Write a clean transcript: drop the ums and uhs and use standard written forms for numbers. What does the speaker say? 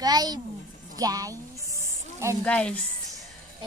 Subscribe, guys. And guys.